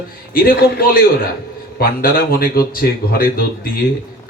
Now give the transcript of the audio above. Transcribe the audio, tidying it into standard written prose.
এরকম বলে ওরা। পান্ডারা মনে করছে ঘরে দৌড় দিয়ে।